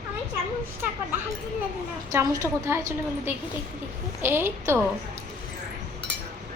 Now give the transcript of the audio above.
আমার চামচটা কোথায় চলে গেল? চামচটা কোথায় চলে গেল? দেখি দেখি দেখি, এই তো।